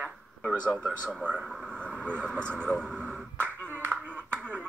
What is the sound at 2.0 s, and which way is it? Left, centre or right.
Speech, right.